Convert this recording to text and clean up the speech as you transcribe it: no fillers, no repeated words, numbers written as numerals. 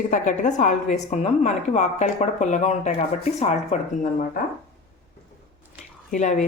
తగ్గట్టుగా సాల్ట్ వేసుకుందాం. మనకి వాక్కాయలు కూడా పుల్లగా ఉంటాయి కాబట్టి సాల్ట్ పడుతుంది అనమాట. ఇలా.